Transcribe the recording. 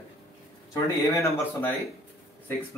చూడండి ఏమేమి నెంబర్స్ ఉన్నాయి? 6.